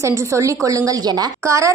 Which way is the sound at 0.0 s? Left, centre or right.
Right.